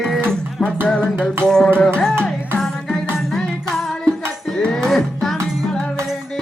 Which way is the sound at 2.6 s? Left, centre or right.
Centre.